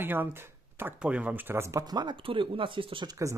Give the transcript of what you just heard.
Wariant, tak powiem wam już teraz, Batmana, który u nas jest troszeczkę znany.